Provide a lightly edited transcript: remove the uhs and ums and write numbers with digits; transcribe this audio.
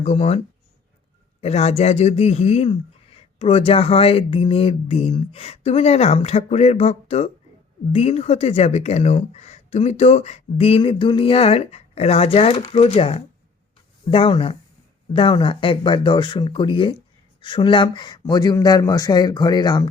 আগমন। রাজা যদি হীন, প্রজা হয় দিনের দিন। তুমি না রাম ঠাকুরের ভক্ত, দিন হতে যাবে কেন? তুমি তো দিন দুনিয়ার রাজার প্রজা। দাও না, দাও না একবার দর্শন করিয়ে। শুনলাম মজুমদার মশাইয়ের ঘরে রাম।